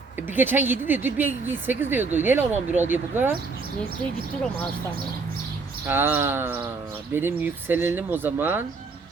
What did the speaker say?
Bir geçen 7 diyordu, bir 8 diyordu. Neyle 10-11 oluyor bu kız? 7'de gittir ama hastaneye. Ha, benim yükselenim o zaman.